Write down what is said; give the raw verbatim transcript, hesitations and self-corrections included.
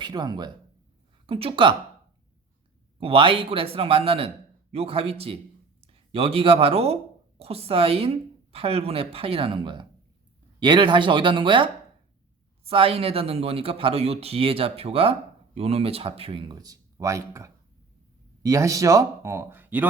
필요한 거야. 그럼 쭉 가. 그럼 y equal x랑 만나는 요 값 있지? 여기가 바로 코사인 팔분의 파이라는 거야. 얘를 다시 어디다 넣은 거야? 사인에다 넣은 거니까 바로 요 뒤에 좌표가 요 놈의 좌표인 거지. y값. 이해하시죠? 어, 이런.